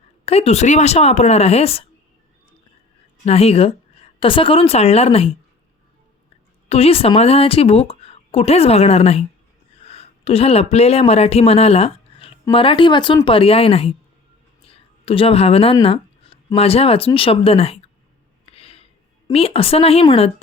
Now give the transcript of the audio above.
काही दुसरी भाषा वापरणार आहेस? नाही गं, तसं करून चालणार नाही. तुझी समाधानाची भूक कुठेच भागणार नाही. तुझ्या लपलेल्या मराठी मनाला मराठी वाचून पर्याय नाही. तुझ्या भावनांना माझ्या वाचून शब्द नाही. मी असं नाही म्हणत.